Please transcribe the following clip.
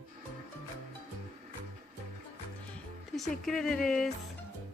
Teşekkür ederiz.